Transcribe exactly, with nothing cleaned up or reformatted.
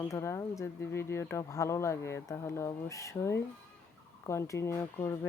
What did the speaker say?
বন্ধুরা, যদি ভিডিওটা ভালো লাগে তাহলে অবশ্যই কন্টিনিউ করবে।